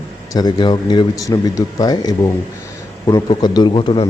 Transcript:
যাতে গ্রাহক নিরবিচ্ছিন্ন বিদ্যুৎ পায় এবং কোনো প্রকার দুর্ঘটনা।